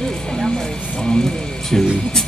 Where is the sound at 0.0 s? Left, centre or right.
Centre.